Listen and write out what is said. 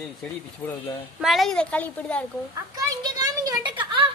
செடி பிச்சு போடாதுல. மிளகு தக்காளி இப்படி தான் இருக்கும். அக்கா இங்க காமிங்க வெண்டைக்காய்.